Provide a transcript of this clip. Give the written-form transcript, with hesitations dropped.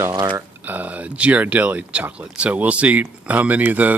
Ghirardelli chocolate. So we'll see how many of those.